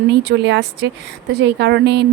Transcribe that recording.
চলে আসছে, তো সেই কারণে।